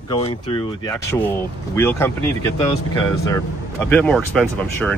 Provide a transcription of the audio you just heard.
Going through the actual wheel company to get those because they're a bit more expensive, I'm sure.